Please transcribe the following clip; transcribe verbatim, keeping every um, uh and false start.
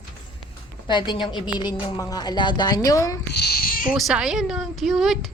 Pwede niyong ibilin yung mga alaga niyong pusa. Ayan oh, cute.